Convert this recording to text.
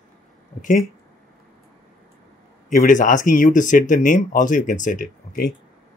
Okay. If it is asking you to set the name, also you can set it. Okay.